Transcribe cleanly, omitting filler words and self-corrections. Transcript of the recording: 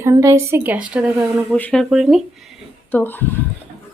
এখানটা এসে গ্যাসটা দেখো এখনও পরিষ্কার করিনি তো।